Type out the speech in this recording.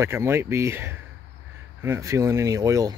Like I might be, I'm not feeling any oil.